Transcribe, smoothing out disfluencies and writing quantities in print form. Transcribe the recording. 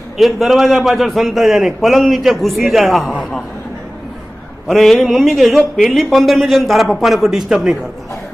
એક દરવાજા પાછળ સંતાઈ જાય ને એક પલંગ નીચે ઘૂસી જાય. હા હા હા. અને એની મમ્મી કહે, જો પેલી 15 મિનિટ છે ને તારા પપ્પાને કોઈ ડિસ્ટર્બ નહીં કરતા.